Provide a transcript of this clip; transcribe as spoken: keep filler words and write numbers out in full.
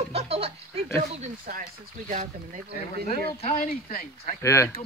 They've doubled in size since we got them, and they've only They were been here. little tiny things. I could Yeah. pick them.